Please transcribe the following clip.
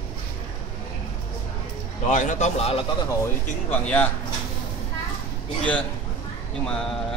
Rồi nó tóm lại là có cái hội chứng vàng da, đúng chưa? Nhưng mà.